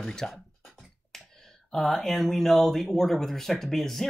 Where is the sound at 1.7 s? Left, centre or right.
Centre.